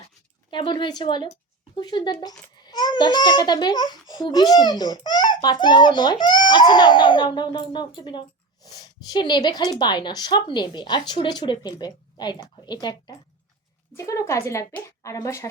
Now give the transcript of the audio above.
কেমন হয়েছে বলো? খুব সুন্দর না? 10 টাকা দামে খুবই সুন্দর, পাতলাও নয়। আচ্ছা নাও নাও নাও নাও নাও নাও, তুমি নাও। সে নেবে খালি বায়না, সব নেবে আর ছুঁড়ে ছুঁড়ে ফেলবে। তাই দেখো, এটা একটা যে কোনো কাজে লাগবে। আর আমার।